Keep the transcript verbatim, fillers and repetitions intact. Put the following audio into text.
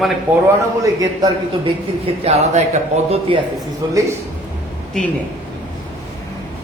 মানে পরোয়ানা বলে গ্রেপ্তারকৃত ব্যক্তির ক্ষেত্রে আলাদা একটা পদ্ধতি আছে ছিচল্লিশ তিনে।